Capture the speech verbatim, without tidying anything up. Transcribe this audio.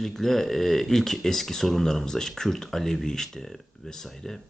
Özellikle e, ilk eski sorunlarımızda işte Kürt, Alevi işte vesaire.